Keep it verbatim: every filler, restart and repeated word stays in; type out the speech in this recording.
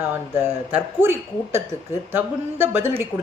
அந்த தற்கூரி கூட்டத்துக்கு தகுந்த பதிலடி கொடுத்து.